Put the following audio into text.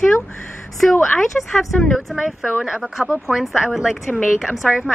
So I just have some notes on my phone of a couple points that I would like to make. I'm sorry if my